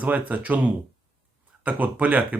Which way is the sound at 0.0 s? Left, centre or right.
Right.